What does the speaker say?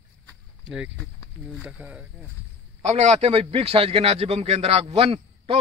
देखिए। अब लगाते हैं भाई बिग साइज के नाजी बम के अंदर आग। 1 2।